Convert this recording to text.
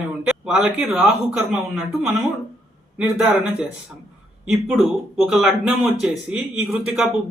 ఉంటే వాళ్ళకి రాహుకర్మ ఉన్నట్టు మనము నిర్ధారణ చేస్తాం. ఇప్పుడు ఒక లగ్నం వచ్చేసి ఈ కృత్తికా